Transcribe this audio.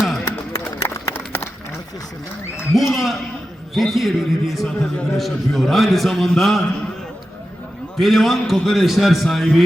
Muğla Fethiye Belediyesi adına güreş yapıyor. Aynı zamanda Pehlivan Kokoreçler sahibi.